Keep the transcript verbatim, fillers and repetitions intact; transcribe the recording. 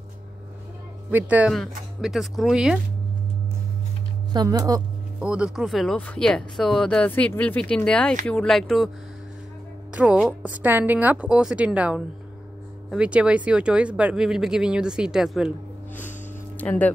with um, with a screw here somewhere. Oh, oh, the screw fell off. Yeah, so the seat will fit in there if you would like to throw standing up or sitting down, whichever is your choice, but we will be giving you the seat as well. And the